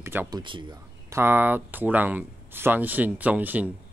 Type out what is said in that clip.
比较不急啊，它土壤酸性、中性。